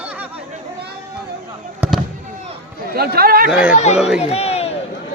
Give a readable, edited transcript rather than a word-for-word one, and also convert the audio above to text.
চল চল। দেখা যাক গোল হবে কি।